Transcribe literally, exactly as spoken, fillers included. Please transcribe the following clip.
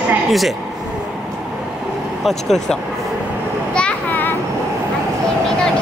流星、あっちから来た。あっち緑。